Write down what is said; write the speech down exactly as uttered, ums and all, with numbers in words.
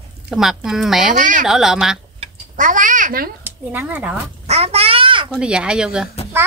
Cái mặt mẹ cái nó đỏ lờ mà. Ba ba. Nắng, đi nắng nó đỏ. Ba ba. Có đi dạ vô kìa.